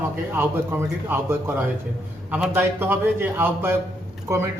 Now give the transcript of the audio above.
আমাকে আহ্বায়ক কমিটির আহ্বায়ক করা হয়েছে। আমার দায়িত্ব হবে যে আহ্বায়ক কমিটি।